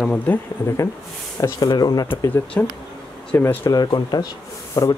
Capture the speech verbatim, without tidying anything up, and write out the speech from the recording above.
মধ্যে দেখেন অ্যাশ কালারের ওড়নাটা পেয়ে যাচ্ছেন, সেম অ্যাশ কালারের কন্ট্রাস্ট। পরবর্তী।